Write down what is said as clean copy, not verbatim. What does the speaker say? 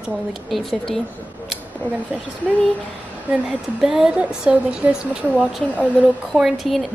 It's only like 8:50. We're going to finish this movie and then head to bed. So thank you guys so much for watching our little quarantine